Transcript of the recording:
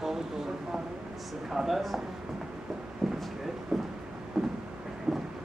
Cicadas. Good.